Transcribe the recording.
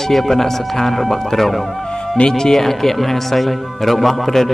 ឈាបនស្ថានរបស់ទ្រង់។ នេះជាអគ្គមហេសីរបស់ព្រះ។